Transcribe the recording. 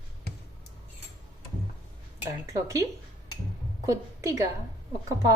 దాంట్లోకి కొద్దిగా ఒక